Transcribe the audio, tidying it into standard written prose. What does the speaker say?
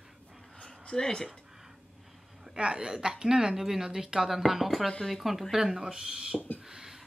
Så det er jo kjekt. Ja, det er ikke nødvendig å begynne å drikke av den her nå, for at vi kommer til å brenne oss.